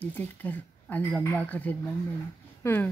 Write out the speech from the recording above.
Ti te ka an lam na ka hriet mang mai.